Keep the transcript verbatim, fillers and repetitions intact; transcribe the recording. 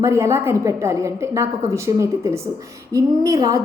మరి ఎలా కనిపెట్టాలి అంటే నాకు ఒక విషయం అయితే తెలుసు. ఇన్ని రాజ్య.